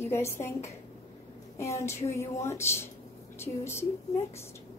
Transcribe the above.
You guys think and who you want to see next.